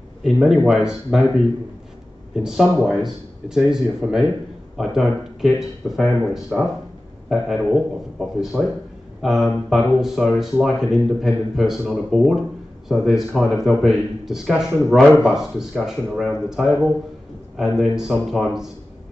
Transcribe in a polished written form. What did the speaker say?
In many ways, maybe in some ways, it's easier for me. I don't get the family stuff at all, obviously, but also it's like an independent person on a board. So there'll be discussion, robust discussion around the table, and then sometimes